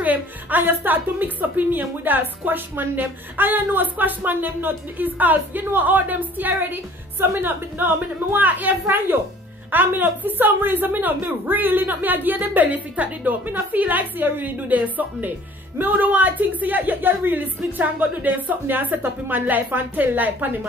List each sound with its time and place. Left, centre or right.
0.0 s a woman's voice: right
8.8 s a woman's voice: right